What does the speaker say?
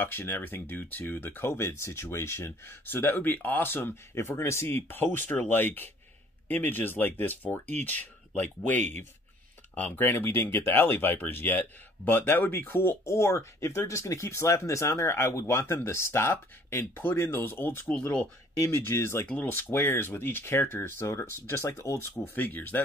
And everything due to the COVID situation. So that would be awesome if we're going to see poster-like images like this for each like wave. Granted, we didn't get the Alley Vipers yet, but that would be cool. Or if they're just going to keep slapping this on there, I would want them to stop and put in those old school little images, like little squares with each character. So just like the old school figures. That